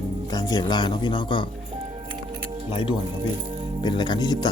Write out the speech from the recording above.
การเสียเวลาเนาะพี่เนาะก็ ไลฟ์ด่วนครับพี่เป็นรายการที่